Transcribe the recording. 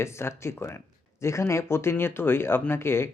চাকরি করেন, যেখানে প্রতিনিয়তই আপনাকে।